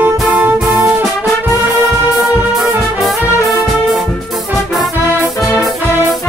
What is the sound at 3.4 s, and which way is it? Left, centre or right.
Music, centre.